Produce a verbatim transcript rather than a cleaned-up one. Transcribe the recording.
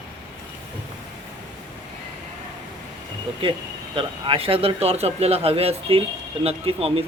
Okay, तर अशा जर टॉर्च आपल्याला हवे असतील तर नक्की स्वामी.